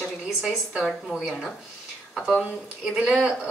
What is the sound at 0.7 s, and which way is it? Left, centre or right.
Speech, centre.